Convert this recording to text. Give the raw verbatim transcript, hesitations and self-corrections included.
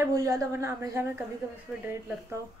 भूल जाता हूँ, वरना हमेशा मैं कभी कभी इस पर डायरेक्ट लगता हूँ।